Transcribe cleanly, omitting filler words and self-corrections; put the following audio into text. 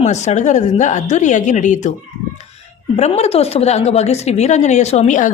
ಸಡಗರದಿಂದ ಅದ್ದೂರಿಯಾಗಿ ನಡೆಯಿತು. ಬ್ರಹ್ಮರಥೋತ್ಸವದ ಅಂಗವಾಗಿ ಶ್ರೀ ವೀರಾಂಜನೇಯ ಸ್ವಾಮಿ ಹಾಗೂ.